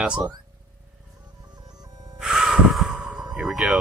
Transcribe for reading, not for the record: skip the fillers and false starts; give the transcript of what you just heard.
Castle. Here we go.